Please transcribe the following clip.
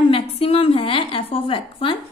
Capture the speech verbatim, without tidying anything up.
Maximum है F of x one.